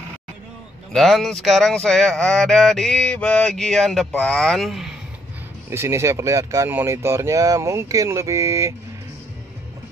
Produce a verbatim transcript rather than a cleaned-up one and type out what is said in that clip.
Dan sekarang saya ada di bagian depan. Di sini saya perlihatkan monitornya, mungkin lebih.